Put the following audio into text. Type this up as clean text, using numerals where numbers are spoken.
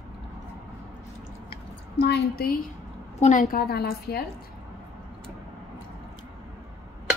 Mai întâi punem carnea la fiert.